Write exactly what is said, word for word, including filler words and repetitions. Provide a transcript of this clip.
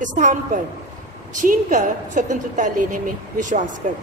स्थान पर छीन कर स्वतंत्रता लेने में विश्वास करते।